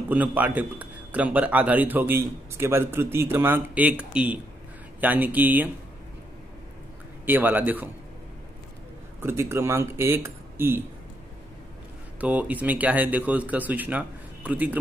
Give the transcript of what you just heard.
संपूर्ण पाठ्यक्रम पर आधारित होगी। उसके बाद कृति क्रमांक 1E, यानी कि ये वाला देखो, कृति क्रमांक 1E, तो इसमें क्या है देखो उसका सूचना। कृति।